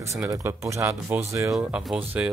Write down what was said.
Tak jsem je takhle pořád vozil a vozil.